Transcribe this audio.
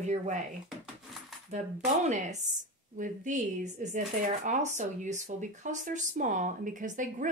Your way. The bonus with these is that they are also useful because they're small and because they grip.